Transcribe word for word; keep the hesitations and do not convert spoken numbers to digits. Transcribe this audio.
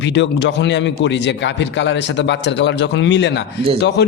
Video যখনই আমি করি যে গাভীর কালারের সাথে বাচ্চার কালার যখন মিলে না, জি, জি। তখন।